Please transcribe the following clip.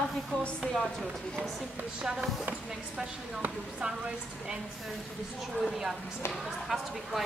Not because they are dirty, it is simply shadows to make especially not the sun rays to enter and to destroy the atmosphere, because it has to be quite.